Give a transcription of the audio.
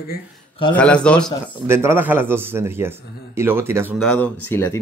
Jalas dos, de entrada jalas dos energías. Y luego tiras un dado. Si le atinas.